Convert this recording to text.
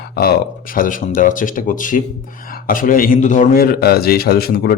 Suggestion দেওয়ার চেষ্টা করছি। আসলে হিন্দু ধর্মের যে সাজেশনগুলো।